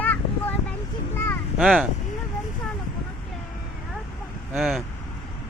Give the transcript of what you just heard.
உங்க பெஞ்சுக்குல. ஆ. இன்னும் பெஞ்ச் அந்த. ஆ.